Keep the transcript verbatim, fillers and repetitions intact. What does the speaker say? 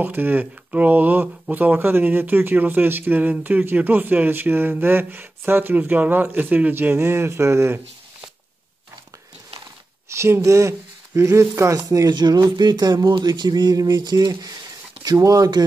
Dedi. Loğoğlu mutabakat nedeniyle Türkiye-Rusya ilişkilerinin Türkiye-Rusya ilişkilerinde sert rüzgarlar esebileceğini söyledi. Şimdi Hürriyet Gazetesi'ne geçiyoruz. bir Temmuz iki bin yirmi iki Cuma günü.